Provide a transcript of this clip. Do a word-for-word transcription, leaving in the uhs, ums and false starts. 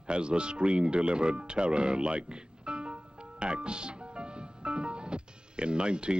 Has the screen delivered terror like Axe? In nineteen.